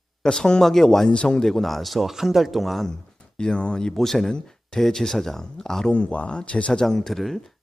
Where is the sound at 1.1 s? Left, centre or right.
Left.